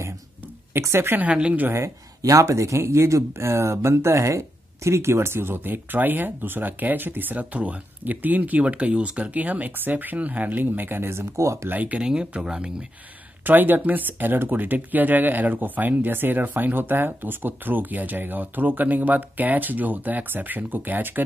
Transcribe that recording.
हैं। Exception handling जो है यहाँ पे देखें, ये जो बनता है 3 कीवर्ड्स यूज होते हैं, एक ट्राई है, दूसरा कैच है, तीसरा थ्रो है। ये 3 कीवर्ड का यूज करके हम exception handling mechanism को अप्लाई करेंगे प्रोग्रामिंग में। Try that means error को डिटेक्ट किया जाएगा, एरर को फाइंड, जैसे एरर फाइंड होता है तो उसको थ्रो किया जाएगा, और थ्रो करने के बाद कैच जो होता है एक्सेप्शन को कैच।